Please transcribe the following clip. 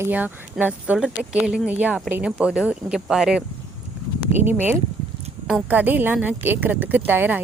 ஐயா நான் சொல்கிறத கேளுங்க ஐயா அப்படின்னு போதும். இங்கே பாரு, இனிமேல் உன் கதையெல்லாம் நான் கேட்குறதுக்கு தயாராக.